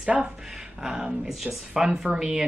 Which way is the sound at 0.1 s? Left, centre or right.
Centre.